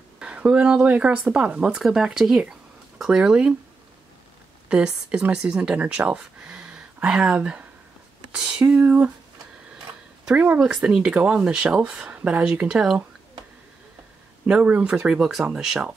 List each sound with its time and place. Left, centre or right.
0.2 s speech: centre
4.6 s speech: centre
10.2 s speech: centre
14.5 s speech: centre
15.0 s speech: centre